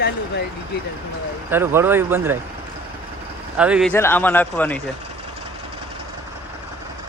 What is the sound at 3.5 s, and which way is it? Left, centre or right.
Speech, centre.